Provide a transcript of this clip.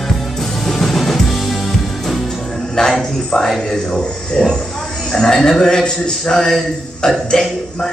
95 years old. Yeah. And I never exercised a day of my